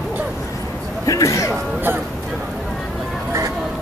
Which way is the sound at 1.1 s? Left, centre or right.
Left.